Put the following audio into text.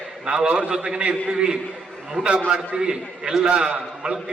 ನಾವು ಅವ್ರ ಜೊತೆಗೇನೆ ಇರ್ತೀವಿ, ಊಟ ಮಾಡ್ತೀವಿ, ಎಲ್ಲ ಮಲ್ಗ್ತೀವಿ.